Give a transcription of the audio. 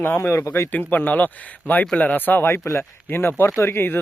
நாம ஒரு பக்கம் திங்க் பண்ணாலும் வாய்ப்பில்லை ரசா, வாய்ப்பில்லை. என்னை பொறுத்த வரைக்கும் இது.